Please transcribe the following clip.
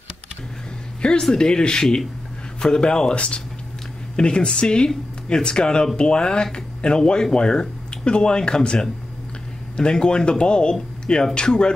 Here's the data sheet for the ballast. And you can see it's got a black and a white wire where the line comes in. And then going to the bulb, you have two red